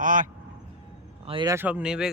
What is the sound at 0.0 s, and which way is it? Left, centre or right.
Speech, right.